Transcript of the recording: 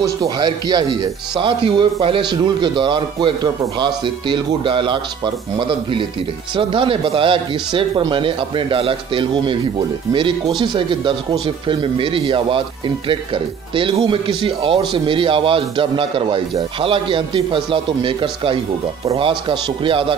Coach तो higher किया ही है, साथ ही वे पहले शेड्यूल के दौरान को एक्टर प्रभास से तेलुगु डायलॉग्स पर मदद भी लेती रही। श्रद्धा ने बताया कि सेट पर मैंने अपने डायलॉग्स तेलुगु में भी बोले। मेरी कोशिश है कि दर्शकों से फिल्म में मेरी ही आवाज इंटरेक्ट करे, तेलुगु में किसी और से मेरी आवाज डब ना करवाई जाए। हालांकि अंतिम फैसला तो मेकर्स का ही होगा। प्रभास का शुक्रिया अदा।